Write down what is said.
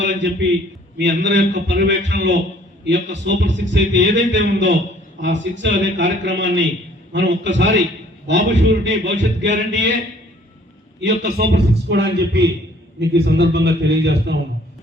అని చెప్పి మీ అందరి యొక్క పర్యవేక్షణలో ఈ యొక్క సూపర్ 6 అయితే ఏదైతే ఉందో ఆ 6 అనే కార్యక్రమాన్ని మనం ఒక్కసారి బాబు ష్యూరిటీ భవిష్యత్ గ్యారంటీయే ఈ యొక్క సూపర్ 6 కూడా అని చెప్పి మీకు ఈ సందర్భంగా తెలియజేస్తా ఉన్నాం.